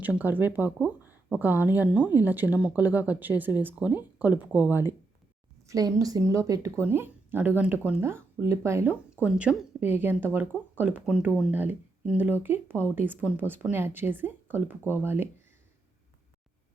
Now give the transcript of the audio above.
కొంచెం కరివేపాకు, ఒక ఆనియన్ను ఇలా చిన్న ముక్కలుగా కట్ చేసి వేసుకొని కలుపుకోవాలి. ఫ్లేమ్ను సిమ్లో పెట్టుకొని అడుగంటకుండా ఉల్లిపాయలు కొంచెం వేగేంత వరకు కలుపుకుంటూ ఉండాలి. ఇందులోకి పావు టీ స్పూన్ పసుపుని యాడ్ చేసి కలుపుకోవాలి.